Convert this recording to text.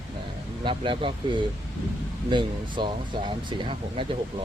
นะนับแล้วก็คือ 1 2 3 4 5 6 น่าจะ